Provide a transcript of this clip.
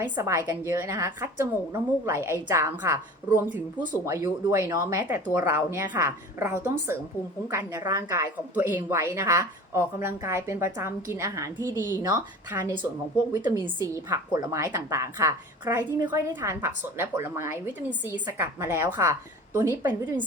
ไม่สบายกันเยอะนะคะ คัดจมูกน้ำมูกไหลไอจามค่ะ รวมถึงผู้สูงอายุด้วยเนาะแม้แต่ตัวเราเนี่ยค่ะ เราต้องเสริมภูมิคุ้มกันในร่างกายของตัวเองไว้นะคะ ออกกำลังกายเป็นประจำกินอาหารที่ดีเนาะทานในส่วนของพวกวิตามินซีผักผลไม้ต่างๆค่ะ ใครที่ไม่ค่อยได้ทานผักสดและผลไม้วิตามินซีสกัดมาแล้วค่ะ ตัวนี้เป็นวิตามิน